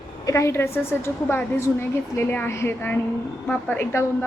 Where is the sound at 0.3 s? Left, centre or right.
Left.